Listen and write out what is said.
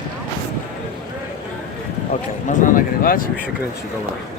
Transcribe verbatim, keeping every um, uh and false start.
Okej, można nagrywać. Już się kręci, dobra.